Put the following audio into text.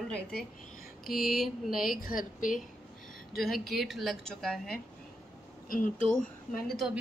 रहे थे कि नए घर पे जो है गेट लग चुका है, तो मैंने तो अभी।